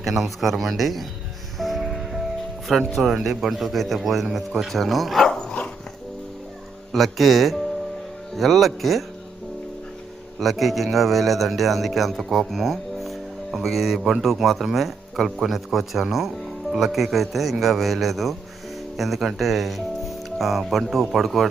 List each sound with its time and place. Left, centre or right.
0.0 s a man's voice: centre
1.5 s music: centre
2.6 s a man's voice: centre
5.3 s dog: centre
6.9 s a man's voice: centre
10.4 s a man's voice: centre